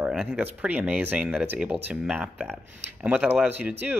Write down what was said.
And I think that's pretty amazing that it's able to map that. And what that allows you to do